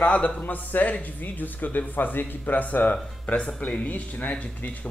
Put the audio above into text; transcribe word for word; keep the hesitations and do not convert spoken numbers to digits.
Para uma série de vídeos que eu devo fazer aqui para essa, para essa playlist, né, de crítica.